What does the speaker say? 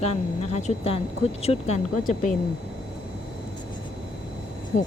กันนะคะ ชุดกันก็จะเป็น